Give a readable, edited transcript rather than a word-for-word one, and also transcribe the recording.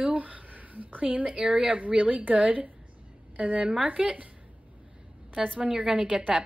Clean the area really good and then mark it. That's when you're gonna get that